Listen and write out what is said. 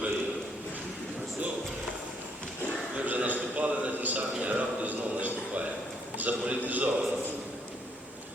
Україну. Ну, ми вже наступали на ті самі граблі, знову наступаємо. Заполітизовано.